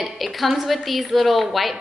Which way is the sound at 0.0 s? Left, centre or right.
Centre.